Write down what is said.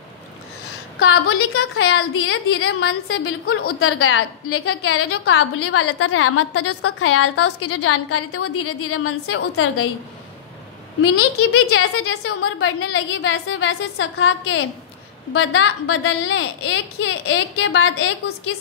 काबुली का ख्याल धीरे धीरे मन से बिल्कुल उतर गया। लेखक कह रहे जो काबुली वाला था, रहमत था, जो उसका ख्याल था, उसकी जो जानकारी थी वो धीरे धीरे मन से उतर गई। मिनी की भी जैसे जैसे उम्र बढ़ने लगी वैसे वैसे सखा के बदलने एक के बाद एक उसकी।